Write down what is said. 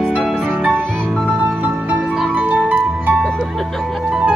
(no speech)